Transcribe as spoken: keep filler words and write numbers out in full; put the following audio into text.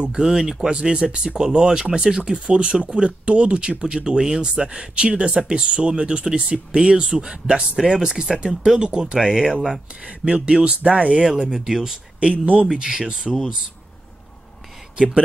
Orgânico, às vezes é psicológico, mas seja o que for, o Senhor cura todo tipo de doença, tira dessa pessoa, meu Deus, todo esse peso das trevas que está tentando contra ela. Meu Deus, dá a ela, meu Deus, em nome de Jesus. Quebrando